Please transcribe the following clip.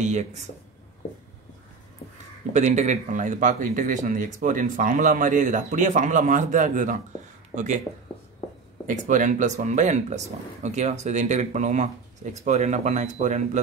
Dx. இப்போ இதை integrate பண்ணலாம். இது பார்க்க இன்டெகிரேஷன் வந்து X power n formula மாதிரியே இருக்குது. அப்படியே ஃபார்முலா மாதிரி தான் இருக்குது தான். Okay, x power n plus one by n plus one. ஓகேவா? ஸோ இதை இன்டெகிரேட் பண்ணுவோமா? எக்ஸ் பவர் என்ன பண்ணால் x power n plus.